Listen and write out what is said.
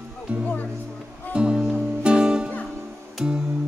Oh, Or, oh, yeah.